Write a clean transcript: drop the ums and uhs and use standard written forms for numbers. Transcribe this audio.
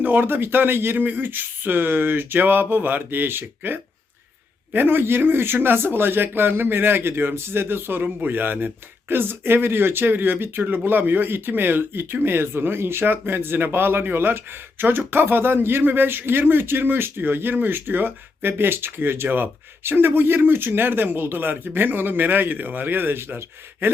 Orada bir tane 23 cevabı var D şıkkı. Ben o 23'ü nasıl bulacaklarını merak ediyorum. Size de sorun bu yani. Kız eviriyor çeviriyor, bir türlü bulamıyor. İTÜ mezunu inşaat mühendisine bağlanıyorlar. Çocuk kafadan 25, 23, 23 diyor. 23 diyor ve 5 çıkıyor cevap. Şimdi bu 23'ü nereden buldular ki? Ben onu merak ediyorum arkadaşlar. Hele